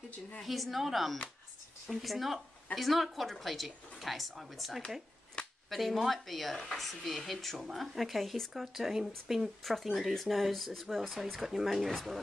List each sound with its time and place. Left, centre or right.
0.4 s speech: centre
5.4 s a sound: left
5.7 s speech: centre